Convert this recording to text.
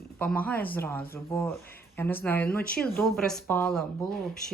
Помагає зразу, бо я не знаю, вночі добре спала, було взагалі.